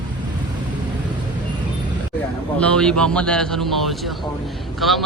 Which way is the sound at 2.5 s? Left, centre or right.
Centre.